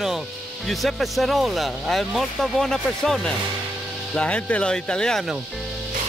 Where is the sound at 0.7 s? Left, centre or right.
Centre.